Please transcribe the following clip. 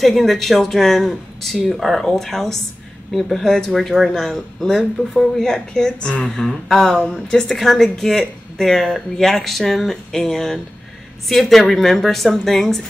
Taking the children to our old house, neighborhoods where Jorrie and I lived before we had kids, just to kind of get their reaction and see if they remember some things.